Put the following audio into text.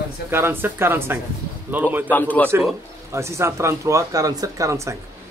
47 45. Loolu mooy téléphone Baamtuwaat ko. Serigne. Waaw, 633 47 45.